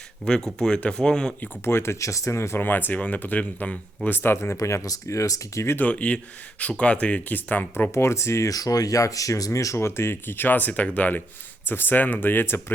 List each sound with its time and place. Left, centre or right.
0.3 s speech: centre
1.6 s speech: left
2.6 s speech: left
4.1 s speech: left
5.9 s speech: left
7.7 s speech: left
9.0 s speech: left